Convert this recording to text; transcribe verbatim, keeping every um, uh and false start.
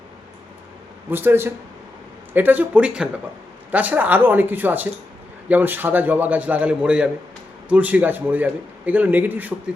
বুঝতে পেরেছেন? এটা হচ্ছে পরীক্ষার ব্যাপার। তাছাড়া আরও অনেক কিছু আছে, যেমন সাদা জবা গাছ লাগালে মরে যাবে, তুলসী গাছ মরে যাবে, এগুলো নেগেটিভ শক্তি।